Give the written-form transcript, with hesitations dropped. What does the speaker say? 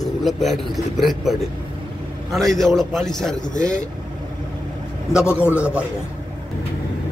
உள்ள பேடு இருக்குது, break pad. ஆனால் இது அவ்வளோ பாலிஷாக இருக்குது. இந்த பக்கம் உள்ளதை பாருங்க.